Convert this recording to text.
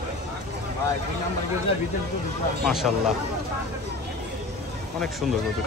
মাশাআল্লাহ, অনেক সুন্দর গরু।